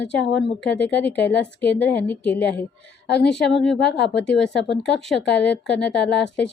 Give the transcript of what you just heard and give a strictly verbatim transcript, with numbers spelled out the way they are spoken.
आवाहन मुख्याधिकारी कैलास केंद्रे यांनी केले आहे. अग्निशामक विभाग, आपत्ती व्यवस्थापन कक्ष कार्यरत करण्यात आला असल्याचे.